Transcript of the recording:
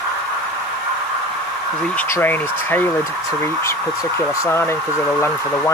Because each train is tailored to each particular siding because of the length of the